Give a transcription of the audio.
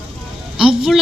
அவ்வளோ.